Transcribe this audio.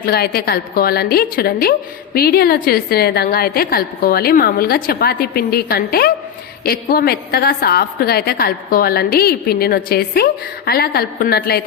అయితే కలుపుకోవాలండి. చూడండి, వీడియోలో చేసిన విధంగా అయితే కలుపుకోవాలి. మామూలుగా చపాతీ పిండి కంటే ఎక్కువ మెత్తగా సాఫ్ట్గా అయితే కలుపుకోవాలండి ఈ పిండిని వచ్చేసి. అలా కలుపుకున్నట్లయితే.